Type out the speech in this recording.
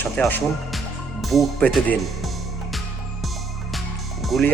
সাথে আসুন, বুক পেতে দিন। গুলি।